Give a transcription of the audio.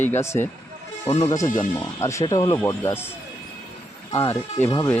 এই গাছে অন্য গাছের জন্ম, আর সেটা হলো বট গাছ। আর এভাবে।